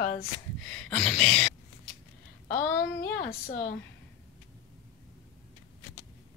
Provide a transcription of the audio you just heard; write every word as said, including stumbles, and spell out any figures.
Because I'm a man. Um, yeah, so.